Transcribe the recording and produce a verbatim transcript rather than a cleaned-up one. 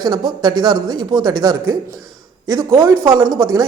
அப்போ தேர்ட்டி தான் இருந்தது, இப்போவும் தேர்ட்டி தான் இருக்குது. இது கோவிட் ஃபால்லேருந்து பார்த்தீங்கன்னா.